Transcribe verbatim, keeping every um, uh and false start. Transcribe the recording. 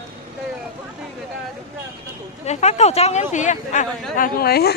Đây là công ty người ta đứng ra, người ta tổ chức. Để phát khẩu trang miễn phí à? À, à không lấy.